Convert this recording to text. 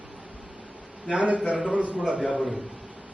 ഞാൻ തെരട്ടമ്മൽ സ്കൂൾ അധ്യാപകനാണ്.